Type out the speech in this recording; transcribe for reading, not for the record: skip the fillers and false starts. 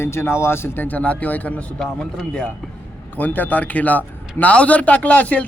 त्यांचे नावं असेल त्यांच्या नातेवाईकांना सुद्धा आमंत्रण द्या. कोणत्या तारखेला नाव जर टाकलं असेल.